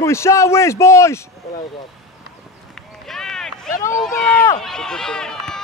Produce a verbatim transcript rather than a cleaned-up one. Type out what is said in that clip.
Going sideways, boys! Get over!